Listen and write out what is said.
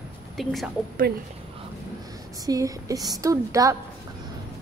Things are open. See, it's too dark.